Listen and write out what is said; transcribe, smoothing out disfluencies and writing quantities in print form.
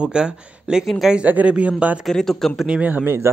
होगा। लेकिन गाइज अगर अभी हम बात करें तो कंपनी में हमें।